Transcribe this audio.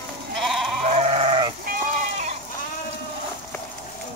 (no speech)